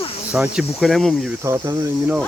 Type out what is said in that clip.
Sanki bu kalemum gibi tahtanın rengini al.